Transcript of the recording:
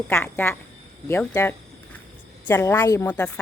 กะจะ เดี๋ยวจะไล่มอเตอร์ไซ